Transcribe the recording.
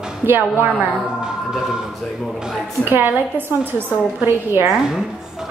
Yeah, warmer. And definitely one's like more of a light. Okay, I like this one too, so we'll put it here.